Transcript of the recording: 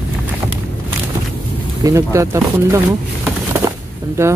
Pinagtatapon lang oh. Ang